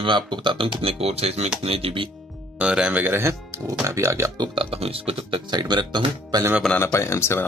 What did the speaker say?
मैं आपको बताता हूँ कितने कोर्स है इसमें, कितने GB RAM वगैरह है, वो मैं अभी आगे आपको बताता हूँ। इसको जब तक साइड में रखता हूँ। पहले मैं बनाना पाई M7।